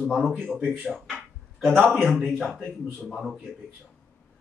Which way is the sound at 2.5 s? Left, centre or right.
Centre.